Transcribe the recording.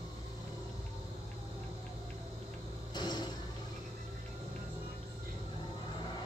(no speech)